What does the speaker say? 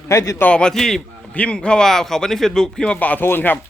ให้ติดต่อมาที่พิมพ์เข้าว่าเขาไปใน Facebook พิมพ์ว่าบ่าวโทนครับ